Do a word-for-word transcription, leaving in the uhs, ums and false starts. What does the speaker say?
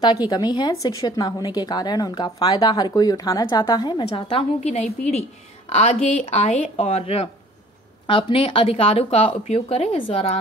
की कमी है। शिक्षित न होने के कारण उनका फायदा हर कोई उठाना चाहता है। मैं चाहता हूं कि नई पीढ़ी आगे आए और अपने अधिकारों का उपयोग करे। इस दौरान।